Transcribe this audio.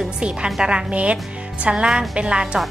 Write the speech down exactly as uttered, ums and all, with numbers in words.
ถึงสี่พัน ตารางเมตร ชั้นล่างเป็นลานจอด